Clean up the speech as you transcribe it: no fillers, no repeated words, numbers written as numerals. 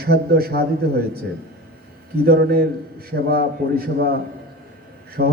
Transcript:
সাধ্য সাধিত হয়েছে, কী ধরনের সেবা পরিষেবা।